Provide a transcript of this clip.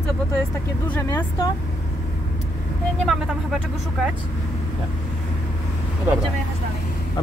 Bo to jest takie duże miasto. Nie mamy tam chyba czego szukać. Nie. No dobra. Będziemy jechać dalej. A